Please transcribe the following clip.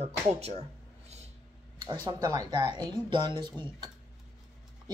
culture or something like that. And you done this week.